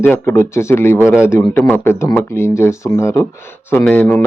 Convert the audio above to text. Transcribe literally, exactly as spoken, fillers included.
అక్కడ వచ్చేసి లివర్ అది ఉంటే మా పెద్దమ్మ క్లీన్ చేస్తున్నారు. సో నేను.